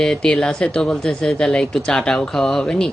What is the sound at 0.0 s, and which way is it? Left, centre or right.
Speech, centre.